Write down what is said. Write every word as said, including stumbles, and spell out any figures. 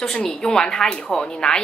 就是你用完它以后，你拿。